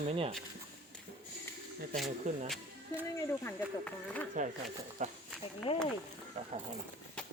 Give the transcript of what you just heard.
ไหมเนี่ย น่าจะให้ขึ้นนะ ขึ้นนั่นไงดูผ่านกระจกตรงนั้นอะ ใช่ใช่ใช่ไป ไปเลย ไปถ่ายให้มา